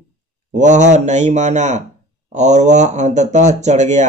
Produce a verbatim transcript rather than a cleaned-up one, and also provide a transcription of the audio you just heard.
वह नहीं माना और वह अंततः चढ़ गया।